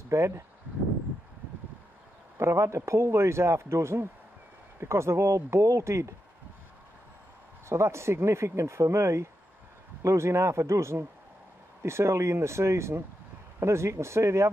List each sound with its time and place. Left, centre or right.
0.1 s a man's voice: right
2.3 s a man's voice: right
7.7 s a man's voice: right